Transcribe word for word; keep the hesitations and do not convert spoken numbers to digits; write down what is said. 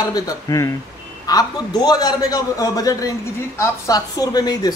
रुपए तक। हम्म। आपको दो हजार रुपए का बजट रेंज की चीज आप सात सौ रुपए में ही दे।